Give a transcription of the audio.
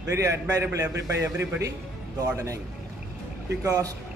Very admirable by everybody, gardening. Because